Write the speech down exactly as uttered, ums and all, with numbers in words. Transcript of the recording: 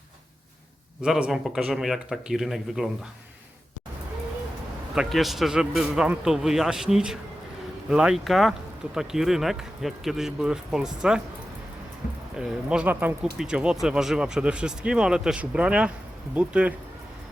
Zaraz Wam pokażemy, jak taki rynek wygląda. Tak jeszcze, żeby Wam to wyjaśnić, Lajka to taki rynek, jak kiedyś były w Polsce. Y, Można tam kupić owoce, warzywa przede wszystkim, ale też ubrania, buty.